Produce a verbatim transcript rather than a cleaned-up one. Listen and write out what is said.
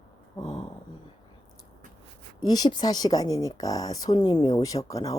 어, 이십사 시간이니까 손님이 오셨거나.